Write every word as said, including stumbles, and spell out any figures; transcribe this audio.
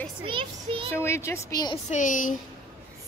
We've seen. So we've just been to see.